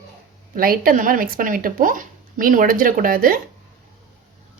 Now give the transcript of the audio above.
லைட்டாக இந்த மாதிரி மிக்ஸ் பண்ணி விட்டுப்போம். மீன் உடஞ்சிடக்கூடாது.